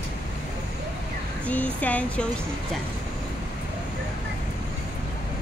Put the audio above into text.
基山休息站。